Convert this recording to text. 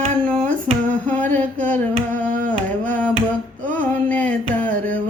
નો સંહાર કરવા આવ્યા ભક્તોને તારવા.